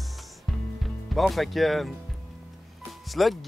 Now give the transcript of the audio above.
Bon, fait que Slug.